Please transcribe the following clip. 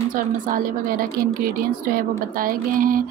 और मसाले वगैरह के इंग्रेडिएंट्स जो है वो बताए गए हैं।